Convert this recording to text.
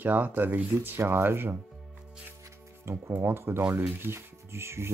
Cartes avec des tirages. Donc on rentre dans le vif du sujet.